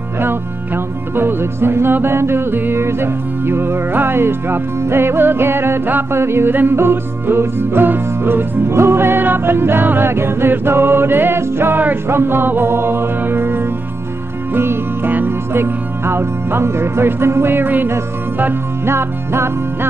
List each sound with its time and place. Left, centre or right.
1.1 s music: right